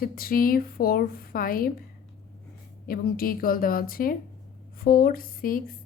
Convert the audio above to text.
3, 4, 5 এবং D equal দেওয়া আছে 4, 6।